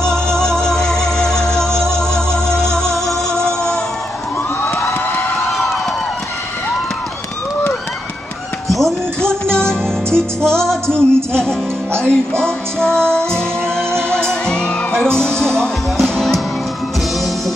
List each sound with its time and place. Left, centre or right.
0.0 s music: centre
8.6 s music: centre
9.2 s music: centre
10.9 s music: right
12.1 s music: centre